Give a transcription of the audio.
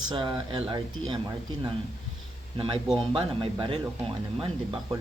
Sa LRT, MRT na may bomba, na may baril o kung ano man, 'di ba?